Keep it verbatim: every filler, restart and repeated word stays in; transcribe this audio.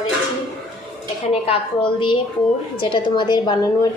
করেছি। এখানে কাঁকরোল দিয়ে পুর, যেটা তোমাদের বানানোর।